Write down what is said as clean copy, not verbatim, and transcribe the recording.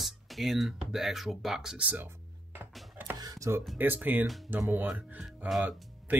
In the actual box itself. So S Pen, number one.